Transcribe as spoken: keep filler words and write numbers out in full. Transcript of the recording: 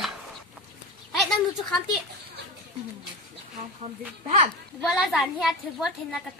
Hey, nang nu chu kham ti. Kham kham di. Wala zan hi a thil bol then na ka.